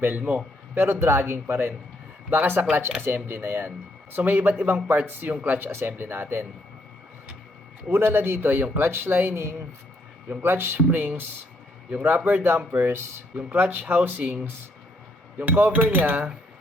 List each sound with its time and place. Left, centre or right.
0.0 s speech: right
0.7 s speech: right
4.1 s speech: right
7.9 s speech: right
10.2 s speech: right
11.9 s a man's voice: right
12.1 s speech: right
14.2 s speech: right
15.4 s speech: right